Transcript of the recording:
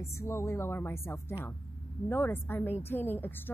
Slowly lower myself down. Notice I'm maintaining external.